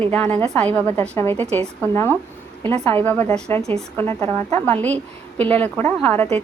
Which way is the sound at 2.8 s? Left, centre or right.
Centre.